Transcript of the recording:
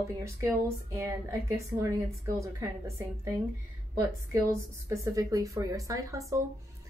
Your skills, and I guess learning and skills are kind of the same thing, but skills specifically for your side hustle.